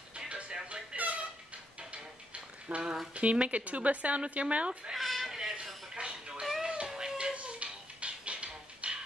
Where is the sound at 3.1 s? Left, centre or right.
Right.